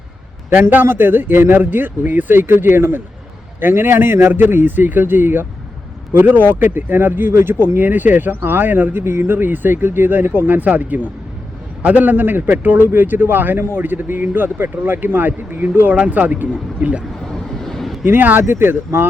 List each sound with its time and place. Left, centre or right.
0.7 s a man's voice: right
17.6 s a sound: centre
18.0 s a man's voice: right
18.4 s speech: right